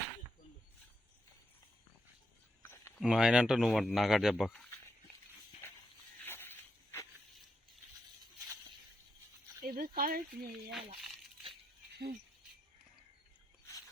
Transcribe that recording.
మా ఆయన అంటే నువ్వు అంట, నాకాడ చెప్పక. ఇది కాలేజ్ చేయాల.